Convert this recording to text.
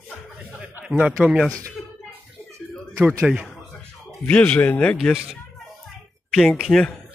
Natomiast tutaj Wierzynek jest pięknie.